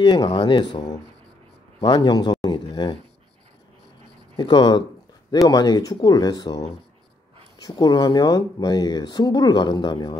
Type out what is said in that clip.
안에서만 형성이 돼. 그러니까 내가 만약에 축구를 했어. 축구를 하면 만약에 승부를 가른다면.